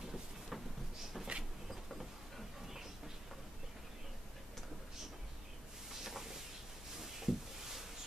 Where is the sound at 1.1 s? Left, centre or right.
Centre.